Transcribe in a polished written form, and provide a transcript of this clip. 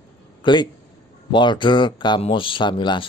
Klik folder Kamus Samilah.